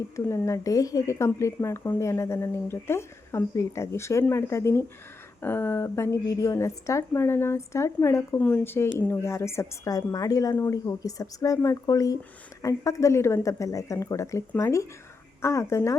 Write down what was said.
ಇತ್ತು. ನನ್ನ ಡೇ ಹೇಗೆ ಕಂಪ್ಲೀಟ್ ಮಾಡಿಕೊಂಡೆ ಅನ್ನೋದನ್ನು ನಿಮ್ಮ ಜೊತೆ ಕಂಪ್ಲೀಟಾಗಿ ಶೇರ್ ಮಾಡ್ತಾಯಿದ್ದೀನಿ. ಬನ್ನಿ, ವಿಡಿಯೋನ ಸ್ಟಾರ್ಟ್ ಮಾಡೋಣ. ಸ್ಟಾರ್ಟ್ ಮಾಡೋಕ್ಕೂ ಮುಂಚೆ ಇನ್ನೂ ಯಾರು ಸಬ್ಸ್ಕ್ರೈಬ್ ಮಾಡಿಲ್ಲ ನೋಡಿ, ಹೋಗಿ ಸಬ್ಸ್ಕ್ರೈಬ್ ಮಾಡ್ಕೊಳ್ಳಿ. ಆ್ಯಂಡ್ ಪಕ್ಕದಲ್ಲಿರುವಂಥ ಬೆಲ್ಲೈಕನ್ ಕೂಡ ಕ್ಲಿಕ್ ಮಾಡಿ. ಆಗ ನಾನು.